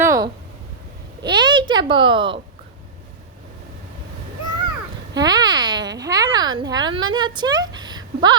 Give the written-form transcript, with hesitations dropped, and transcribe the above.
এইটা বক। হ্যাঁ, হ্যারন। হ্যারন মানে হচ্ছে বক।